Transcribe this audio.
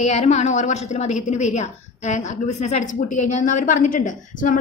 ആണ് ഓരോ വർഷത്തിലും അദ്ദേഹത്തിന് വരിക, ബിസിനസ് അടിച്ചു പൂട്ടി കഴിഞ്ഞാൽ എന്ന് അവർ പറഞ്ഞിട്ടുണ്ട്. സോ നമ്മൾ